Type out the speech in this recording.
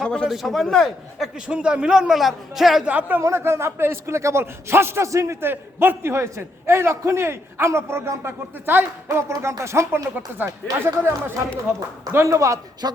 সকলের সমন্বয়ে একটি সুন্দর মিলন মেলার সে আয়োজন। আপনি মনে করেন আপনি স্কুলে কেবল ষষ্ঠ শ্রেণীতে ভর্তি হয়েছেন, এই লক্ষ্য নিয়েই আমরা প্রোগ্রামটা করতে চাই এবং প্রোগ্রামটা সম্পন্ন করতে চাই। আশা করি আমরা সার্থক হব। ধন্যবাদ।